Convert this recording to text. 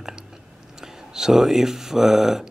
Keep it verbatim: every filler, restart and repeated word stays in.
So if uh,